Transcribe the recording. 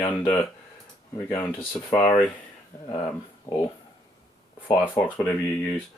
Under, we go into Safari or Firefox, whatever you use.